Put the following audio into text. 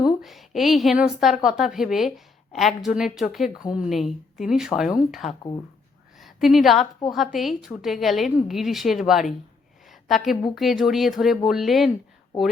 এই হেনস্থার কথা ভেবে একজনের চোখে ঘুম নেই, তিনি স্বয়ং ঠাকুর। তিনি রাত পোহাতেই ছুটে গেলেন গিরিশের বাড়ি। তাকে বুকে জড়িয়ে ধরে বললেন, ওরে।